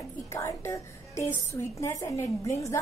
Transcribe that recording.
We can't taste sweetness and it brings the